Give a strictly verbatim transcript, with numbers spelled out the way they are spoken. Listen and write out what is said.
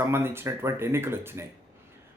సంబంధించినటువంటి ఎన్నికలు వచ్చినాయి.